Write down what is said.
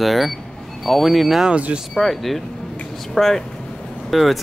There. All we need now is just Sprite, dude. Sprite. Ooh, it's